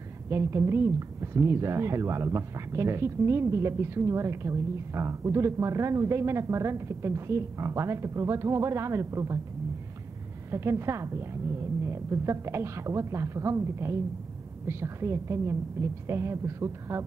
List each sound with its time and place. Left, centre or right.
0.3 s a woman's voice: right
10.5 s a woman's voice: right